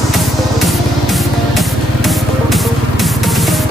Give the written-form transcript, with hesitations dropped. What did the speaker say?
(no speech)